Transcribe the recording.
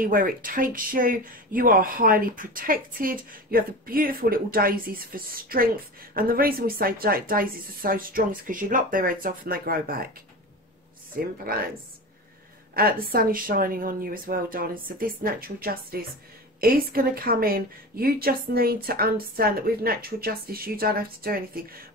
Where it takes you. You are highly protected. You have the beautiful little daisies for strength. And the reason we say daisies are so strong is because you lop their heads off and they grow back. Simple as. The sun is shining on you as well, darling. So this natural justice is going to come in. You just need to understand that with natural justice, you don't have to do anything.